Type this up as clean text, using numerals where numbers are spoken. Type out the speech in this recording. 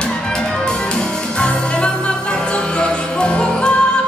Ale mama bardzo broni, ho, ho, ho.